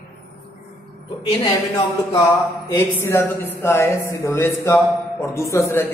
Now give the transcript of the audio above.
तो इन एमिनो अम्ल का एक सिरा तो किसका है, COOH का, और दूसरा सिरा।